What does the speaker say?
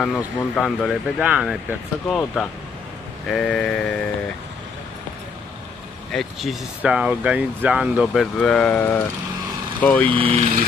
Stanno smontando le pedane, Piazza Cota, e ci si sta organizzando per poi